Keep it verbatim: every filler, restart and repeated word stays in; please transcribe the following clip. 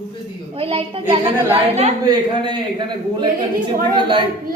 ওই লাইটটা এখানে লাইট লাগবে, এখানে এখানে গোল একটা নিচের দিকে লাইট।